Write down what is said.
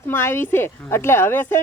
માં આવી છે એટલે હવે છે.